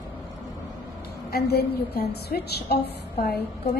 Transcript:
And then you can switch off by going.